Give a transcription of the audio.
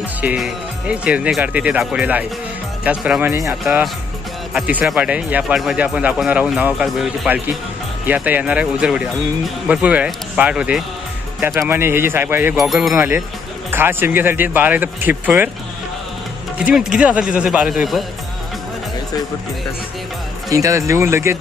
हे चिरणे काढते ते दाखवलेलं आहे. त्याचप्रमाणे आता हा तिसरा पार्ट आहे. या पार्टमध्ये आपण दाखवणार आहोत नवाकाल भैरवची पालखी. ही आता येणार आहे उजरवाडी. अजून भरपूर वेळ आहे, पार्ट होते. त्याचप्रमाणे हे जे साहेब आहे हे गॉगलवरून आले खास शिमग्यासाठी. 12 पेपर किती मिनिट, किती तासात लिहित असेल 12 पेपर? 3 तास. 3 तासात लिहून लगेच.